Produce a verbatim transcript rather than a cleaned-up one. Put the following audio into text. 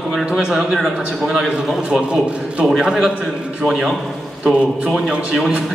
공연을 통해서 형들이랑 같이 공연하게 돼서 너무 좋았고, 또 우리 하늘 같은 규원이 형, 또 좋은 형 지훈이 형.